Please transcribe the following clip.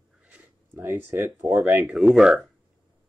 Nice hit for Vancouver.